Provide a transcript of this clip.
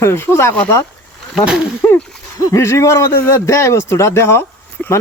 সোজা কথা, মিশিংয়ের মধ্যে যে দেয় বস্তুটা দেহ। মানে।